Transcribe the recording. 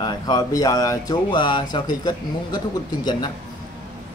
Thôi bây giờ chú sau khi muốn kết thúc chương trình á.